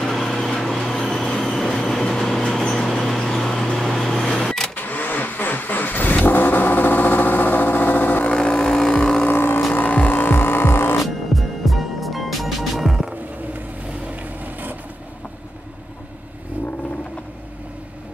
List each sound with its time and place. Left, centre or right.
0.0 s vehicle: centre
3.0 s a sound: centre
4.7 s vehicle: left
8.3 s vehicle: left
9.3 s vehicle: left
9.7 s vehicle: left
11.3 s music: centre
14.4 s vehicle: right